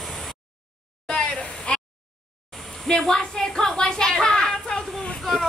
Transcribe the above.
Later. Now watch that car, watch that car. I told you what was going on.